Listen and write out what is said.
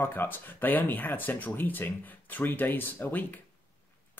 Cuts, they only had central heating 3 days a week.